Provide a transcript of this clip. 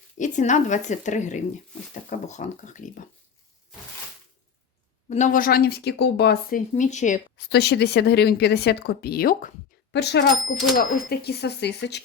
І ціна 23 гривні. Ось така буханка хліба. В Новожанівські ковбаси мічек 160 гривень 50 копійок. Перший раз купила ось такі сосисочки.